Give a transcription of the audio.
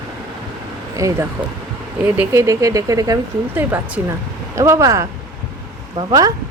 এই দেখো, এ ডেকে ডেকে ডেকে ডেকে আমি তুলতেই পারছি না। এ বাবা, বাবা।